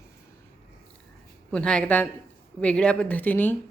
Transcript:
पुन्हा एकदा वेगळ्या पद्धतीने.